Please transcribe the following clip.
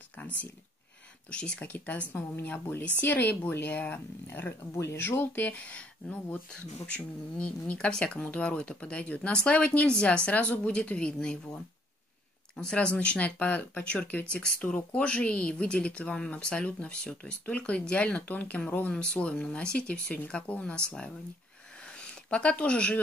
Консилер. Потому что есть какие-то основы у меня более серые, более желтые. Ну вот, в общем, не ко всякому двору это подойдет. Наслаивать нельзя, сразу будет видно его. Он сразу начинает подчеркивать текстуру кожи и выделит вам абсолютно все. То есть только идеально тонким ровным слоем наносить, и все, никакого наслаивания. Пока тоже живет.